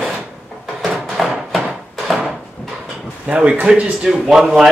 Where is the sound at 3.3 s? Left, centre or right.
Right.